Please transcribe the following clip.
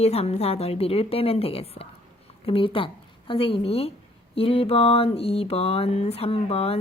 3, 4 넓이를 빼면 되겠어요. 그럼 일단 선생님이 1번, 2번, 3번,